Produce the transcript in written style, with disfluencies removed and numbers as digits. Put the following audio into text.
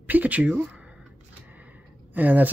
Pikachu. And that's